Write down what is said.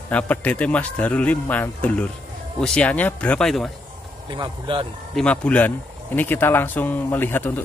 Nah, pedete Mas Darul ini mantul lur. Usianya berapa itu, Mas? 5 bulan. 5 bulan. Ini kita langsung melihat untuk